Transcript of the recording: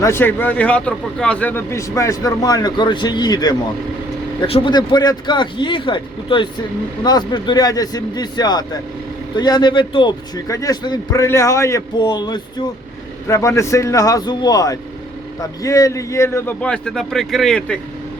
Значить, як навігатор показує, ну, більш-менш нормально, коротше, їдемо. Якщо будемо по рядках їхати, ну, то есть у нас міждуряддя 70, то я не витопчу. І, звісно, він прилягає повністю, треба не сильно газувати. Там еле-еле, ну, бачите, на прикритих.